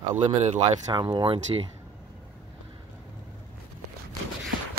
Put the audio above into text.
A limited lifetime warranty.